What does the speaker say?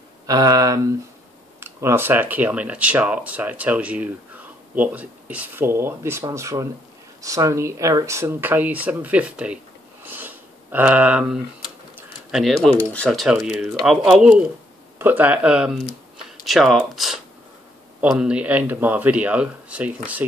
When I say a key, I mean a chart, so it tells you what it's for. This one's for an Sony Ericsson K750. And it will also tell you, I will put that chart on the end of my video so you can see.